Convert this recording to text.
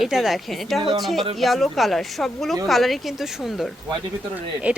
এটা দেখেন, এটা হচ্ছে ইয়েলো কালার, সবগুলো কালারই কিন্তু সুন্দর। হোয়াইটের ভিতরে রেড। এটা।